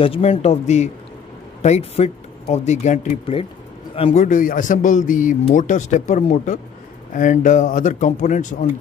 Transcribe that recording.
Judgment of the tight fit of the gantry plate. I'm going to assemble the motor, stepper motor, and other components on